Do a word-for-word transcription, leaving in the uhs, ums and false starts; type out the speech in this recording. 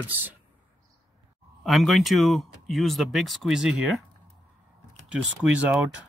I'm going to use the big squeezy here to squeeze out.